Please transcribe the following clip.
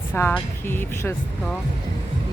Plecaki, wszystko.